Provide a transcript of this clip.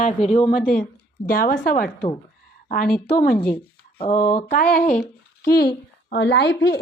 व्हिडिओमध्ये द्यावासा वाटतो आणि तो म्हणजे काय आहे की लाईफ ही.